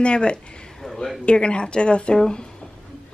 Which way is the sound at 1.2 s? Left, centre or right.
Left.